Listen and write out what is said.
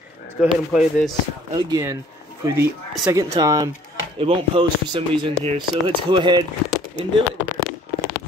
Let's go ahead and play this again for the second time. It won't post for some reason here, so let's go ahead and do it.